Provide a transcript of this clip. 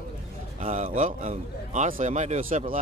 Honestly, I might do a separate live.